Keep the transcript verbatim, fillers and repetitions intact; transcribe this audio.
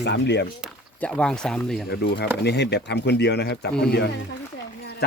สามเหลี่ยม จะวางสามเหลี่ยม เดี๋ยวดูครับ อันนี้ให้แบบทำคนเดียวนะครับ จับคนเดียว อืม